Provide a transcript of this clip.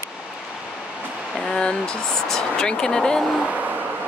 And just drinking it in.